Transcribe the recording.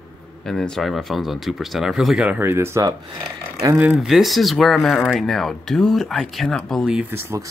And then, sorry, my phone's on 2%. I really gotta hurry this up. And then this is where I'm at right now. Dude, I cannot believe this looks